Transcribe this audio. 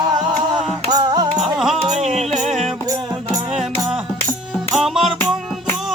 আইলে বোঝে না আমার বন্ধু।